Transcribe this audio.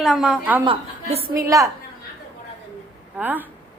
ஆமா ஆமா, பிஸ்மில்லா. ஆ.